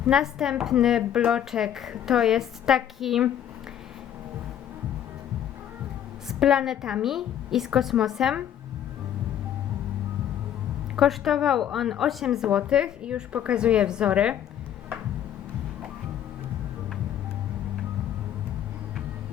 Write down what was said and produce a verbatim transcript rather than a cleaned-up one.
Następny bloczek to jest taki z planetami i z kosmosem. Kosztował on osiem złotych i już pokazuję wzory.